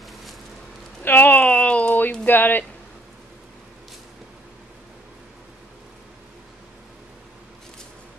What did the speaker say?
Oh, you got it.